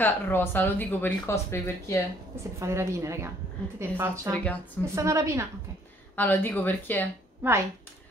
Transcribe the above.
Rosa, lo dico per il cosplay perché Questo è per fare le rapine, raga. Mettete in Esatto, faccia. Ragazzi. Questa è una rapina. Ok. Allora, dico perché. Vai.